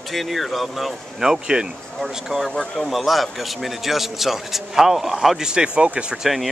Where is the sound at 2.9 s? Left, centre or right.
Centre.